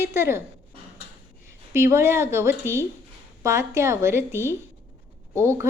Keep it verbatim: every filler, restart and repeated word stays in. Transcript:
तर. पिवळ्या गवती पात्यावरती ओघ.